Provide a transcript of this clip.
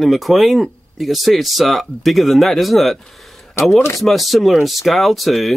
McQueen. You can see it's bigger than that, isn't it? And what it's most similar in scale to